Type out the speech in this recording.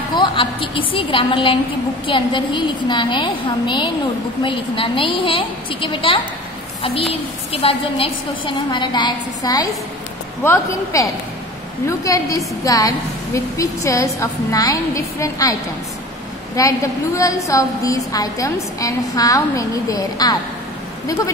आपको आपकी इसी ग्रामर लैंड की बुक के अंदर ही लिखना है, हमें नोटबुक में लिखना नहीं है, ठीक है बेटा। अभी इसके बाद जो नेक्स्ट क्वेश्चन है हमारा die exercise, work in pair. Look at this guide with pictures of 9 different items. Write the plurals of these items and how many there are. देखो।